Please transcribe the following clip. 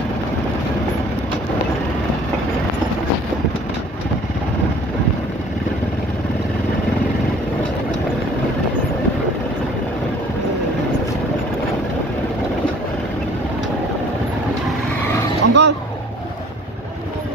Uncle.